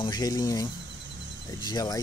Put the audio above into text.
Um gelinho, hein? É de gelar.